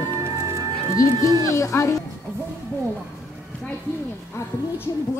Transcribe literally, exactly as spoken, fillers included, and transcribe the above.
Евгений Ари... Волейболом. Хоккеем отмечен.